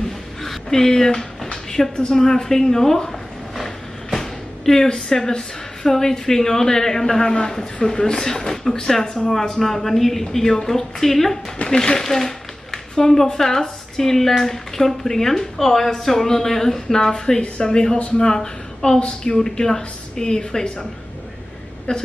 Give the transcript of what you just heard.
Vi köpte såna här flingor. Det är ju Sebbes favoritflingor. Det är det enda han äter till frukost. Och sen så har han sån här vaniljyoghurt till. Vi köpte formbar färs till kålpuddingen. Ja, jag såg nu när jag öppnar frysen. Vi har sån här asgod glass i frysen. Jag tror